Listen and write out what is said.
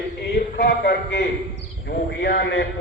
ایرکھا کر کے جوگیاں نے۔